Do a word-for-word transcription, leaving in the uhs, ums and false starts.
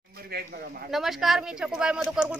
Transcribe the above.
नमस्कार, मी छकुबाई मधुकर.